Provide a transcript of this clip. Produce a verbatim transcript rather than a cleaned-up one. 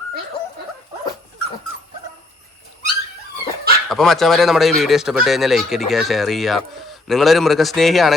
അപ്പോൾ മച്ചന്മാരെ, നമ്മുടെ ഈ വീഡിയോ ഇഷ്ടപ്പെട്ട് കഴിഞ്ഞാൽ ലൈക്ക് അടിക്കുക, ഷെയർ ചെയ്യുക. നിങ്ങളൊരു മൃഗസ്നേഹിയാണെങ്കിൽ.